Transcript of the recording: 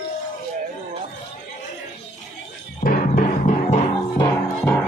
(no speech)